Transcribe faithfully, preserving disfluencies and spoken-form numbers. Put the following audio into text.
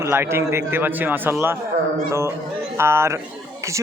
Lighting দেখতে পাচ্ছি মাসাল্লাহ। তো আর কিছু।